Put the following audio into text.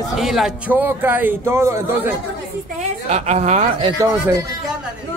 Y la choca y todo, entonces. ¿Por qué hiciste eso? Ajá, entonces.